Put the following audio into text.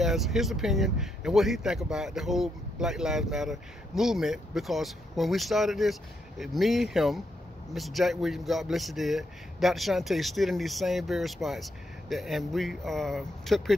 As his opinion and what he think about the whole Black Lives Matter movement, because when we started this, me, him, Mr. Jack Williams, God bless the dead, Dr. Shontae stood in these same very spots, and we took pictures.